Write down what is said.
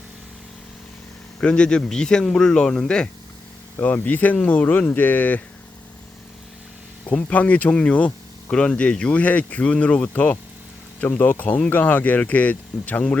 그런 이제 미생물을 넣었는데, 미생물은 이제 곰팡이 종류 그런 이제 유해균으로부터 좀 더 건강하게 이렇게 작물을.